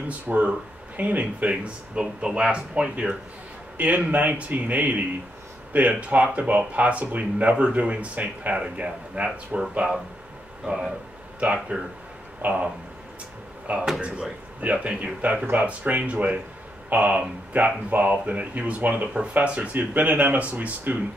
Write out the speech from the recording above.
Were painting things, the last point here, in 1980, they had talked about possibly never doing St. Pat again, and that's where Bob, Dr. Strangeway. Yeah, thank you. Dr. Bob Strangeway got involved in it. He was one of the professors. He had been an MSOE student.